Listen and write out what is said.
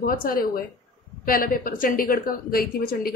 बहुत सारे हुए। पहला पेपर चंडीगढ़ का गई थी मैं, चंडीगढ़।